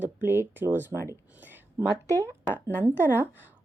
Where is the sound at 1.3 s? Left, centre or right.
Right.